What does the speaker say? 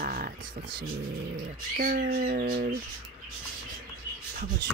Let's see, that's good. Publish.